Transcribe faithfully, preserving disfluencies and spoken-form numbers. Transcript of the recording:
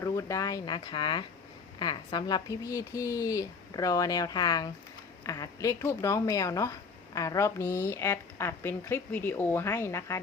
รูดได้นะคะ อ่าสำหรับพี่ๆที่รอแนวทาง อ่าเลขทูบน้องแมวเนาะอ่ารอบนี้แอดอัดเป็นคลิปวิดีโอให้นะคะ